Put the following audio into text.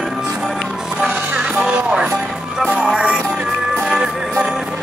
Boys, the party.